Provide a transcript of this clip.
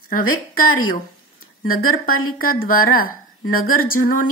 હવે કાર્યો. નગરપાલિકા દ્વારા નગરજનોની